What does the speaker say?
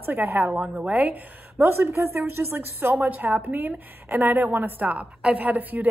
Like I had along the way, mostly because there was just like so much happening and I didn't want to stop. I've had a few